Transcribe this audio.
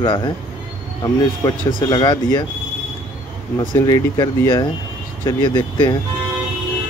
रहा है। हमने इसको अच्छे से लगा दिया, मशीन रेडी कर दिया है। चलिए देखते हैं।